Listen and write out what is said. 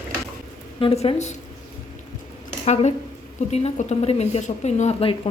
ನೋಡಿ ಫ್ರೆಂಡ್ಸ್, ಆಗಲೇ ಪುದೀನ, ಕೊತ್ತಂಬರಿ, ಮೆಂತ್ಯ ಸೊಪ್ಪು ಇನ್ನೂ ಅರ್ಧ ಇಟ್ಕೊಂಡು.